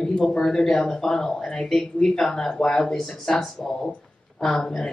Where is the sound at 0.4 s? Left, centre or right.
Centre.